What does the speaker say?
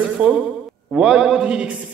Why would he